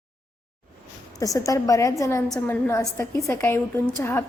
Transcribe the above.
तसं तर बऱ्याच जणांचं म्हणणं असतं की सकाळी उठून चहा.